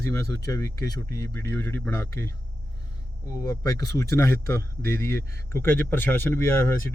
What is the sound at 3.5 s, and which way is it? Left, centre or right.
Speech, left.